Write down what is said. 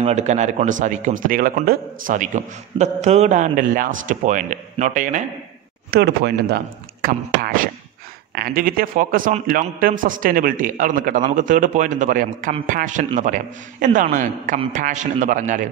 എടുക്കാൻ ആരെ കൊണ്ട് സാധിക്കും? സ്ത്രീകളെ കൊണ്ട് സാധിക്കും. The third and last point note ചെയ്യണേ. തേർഡ് പോയിന്റ് എന്താ? Compassion and with a focus on long term sustainability. അത് നിൽക്കട്ടെ, നമുക്ക് തേർഡ് പോയിന്റ് എന്ന് പറയാം, കമ്പാഷൻ എന്ന് പറയാം. എന്താണ് കമ്പാഷൻ എന്ന് പറഞ്ഞാൽ?